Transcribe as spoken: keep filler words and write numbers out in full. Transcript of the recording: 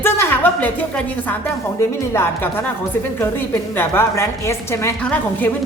ซึ่งถ้าหากว่าเปรียบเทียบการยิง สาม แต้มของเดเมียนลิลาร์ดกับทางด้านของสตีเฟนเคอร์รีเป็นแบบว่า rank S ใช่ไหมทางด้านของเควิน